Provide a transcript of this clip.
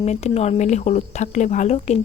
এমনিতে নর্মালি হলুদ থাকলে ভালো, কিন্তু।